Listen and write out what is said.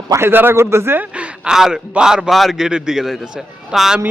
পায়তারা করতেছে আর বারবার গেটের দিকে যাইতেছে। তো আমি